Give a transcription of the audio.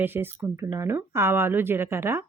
వేసేసుకుంటున్నాను. ఆవాలు, జీలకర్ర.